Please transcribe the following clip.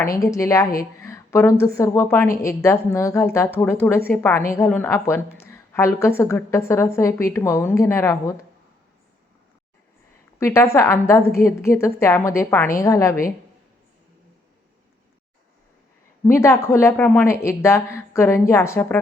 पाणी घेतलेले आहे, परंतु सर्व पाणी एकदाच न घालता थोडे थोडेसे पाणी घालून आपण हलकंसं घट्टसर असं हे पीठ मळून घेणार आहोत. पिठाचा अंदाज घेत घेतच त्यामध्ये पाणी घालावे. मी दाखवल्याप्रमाणे एकदा करंजी अशा प्रकारे.